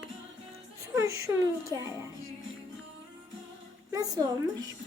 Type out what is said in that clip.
Sonra şu minik yerler. Nasıl olmuş?